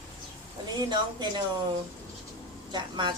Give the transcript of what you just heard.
วันนี้น้องเปียโน จะมา